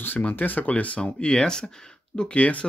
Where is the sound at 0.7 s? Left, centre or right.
Left.